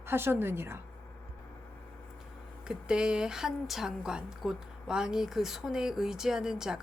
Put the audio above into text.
하셨느니라. 그때에 한 장관 곧 왕이 그 손에 의지하는 자가.